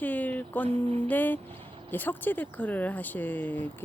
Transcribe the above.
건데 이제 석재 데크를 하실.